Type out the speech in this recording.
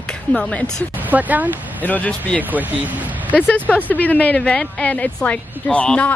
Moment. What, Don? It'll just be a quickie. This is supposed to be the main event, and it's like just not.